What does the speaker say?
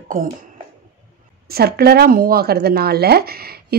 இருக்கும். சர்க்குலராக மூவ் ஆகிறதுனால.